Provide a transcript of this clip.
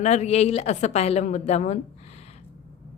येईल असं पाहिलं मुद्दामून.